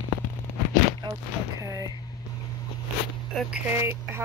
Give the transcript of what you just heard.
Okay. Okay,